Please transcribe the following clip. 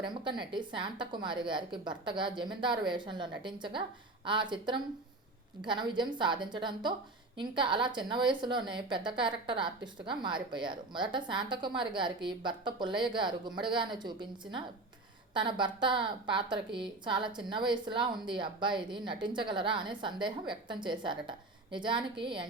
ప్రముఖ నటి శాంతకుమారి గారికి భర్తగా జమీందారు వేషంలో నటించగా ఆ చిత్రం ఘన విజయం సాధించడంతో ఇంకా అలా చిన్న వయసులోనే పెద్ద క్యారెక్టర్ ఆర్టిస్టుగా మారిపోయారు. మొదట శాంతకుమారి గారికి భర్త పుల్లయ్య గారు గుమ్మడిగానే చూపించిన తన భర్త పాత్రకి చాలా చిన్న వయసులా ఉంది అబ్బాయిది, నటించగలరా అనే సందేహం వ్యక్తం చేశారట. నిజానికి.